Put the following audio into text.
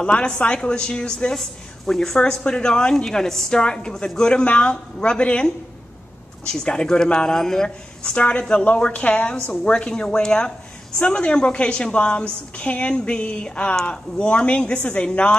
A lot of cyclists use this. When you first put it on, you're going to start with a good amount, rub it in. She's got a good amount on there. Start at the lower calves, working your way up. Some of the embrocation balms can be warming. This is a